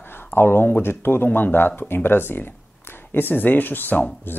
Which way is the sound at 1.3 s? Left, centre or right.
Left.